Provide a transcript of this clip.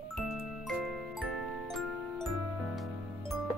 (no speech)